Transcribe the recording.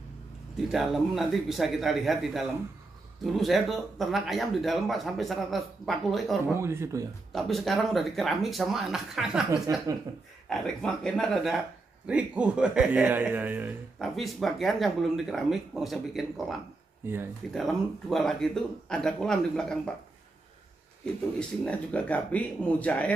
Di dalam nanti bisa kita lihat di dalam. Dulu saya tuh ternak ayam di dalam, Pak, sampai 140 ekor, Pak. Oh, di situ ya. Tapi sekarang udah dikeramik sama anak-anak. Arek makena ada riku. Iya. Tapi sebagian yang belum dikeramik mau saya bikin kolam. Iya. Di dalam dua lagi itu ada kolam di belakang, Pak. Itu isinya juga gapi, mujair.